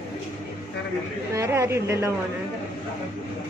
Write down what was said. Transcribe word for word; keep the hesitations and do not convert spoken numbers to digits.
വേറെ ആരും ഇല്ലല്ലോ മോനെ.